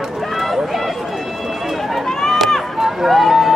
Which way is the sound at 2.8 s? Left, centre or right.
Centre.